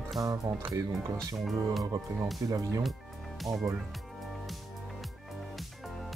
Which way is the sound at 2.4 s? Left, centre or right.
Right.